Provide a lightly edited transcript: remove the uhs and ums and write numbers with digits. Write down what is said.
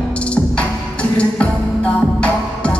귀를 켰다 껐다.